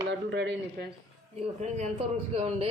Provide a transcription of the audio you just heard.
లడ్డూలు రెడీ అయినాయి ఫ్రెండ్స్. ఇవి ఫ్రెండ్స్ ఎంతో రుచిగా ఉండే.